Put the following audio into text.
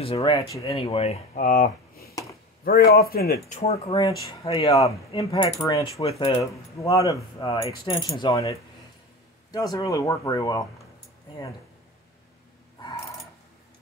A ratchet anyway. Very often a torque wrench, a impact wrench with a lot of extensions on it, doesn't really work very well. And